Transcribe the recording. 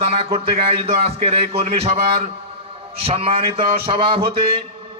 থানা কর্তৃক আয়োজিত আজকের এই কর্মী সভার সম্মানিত সভাপতি।